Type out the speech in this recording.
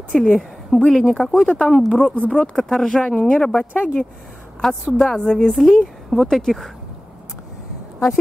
Были не какой-то там сброд каторжане, не работяги, а сюда завезли вот этих.